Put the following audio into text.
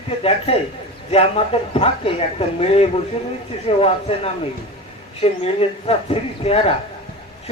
দেখে যে আমাদের ফাঁকে একটা মেয়ে বসে রয়েছে, সে আছে না মেয়ে, সে মেয়ের যা ছিরি চেহারা।